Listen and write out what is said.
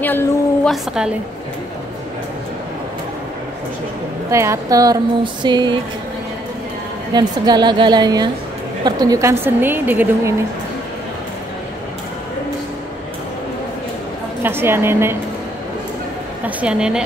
Luas sekali. Teater, musik, dan segala-galanya. Pertunjukan seni di gedung ini. Kasihan nenek. Kasihan nenek.